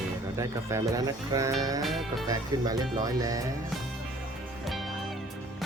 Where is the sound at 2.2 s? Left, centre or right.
Centre.